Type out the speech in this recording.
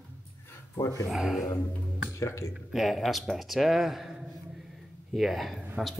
Wiping your jacket. Yeah, that's better. Yeah, that's